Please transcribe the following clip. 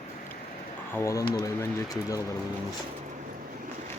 Havadan dolayı bence köyde kalır bugün biz.